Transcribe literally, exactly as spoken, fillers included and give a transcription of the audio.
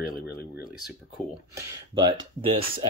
Really, really, really super cool. But this